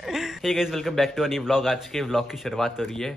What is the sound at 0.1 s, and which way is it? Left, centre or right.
Speech, centre.